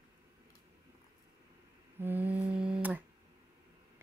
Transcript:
Mwah.